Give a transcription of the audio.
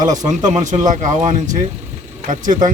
వాళ్ళ సొంత మనుషుల్లాగా ఆహ్వానించి ఖచ్చితంగా.